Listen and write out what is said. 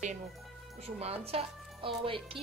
Žumanca, i.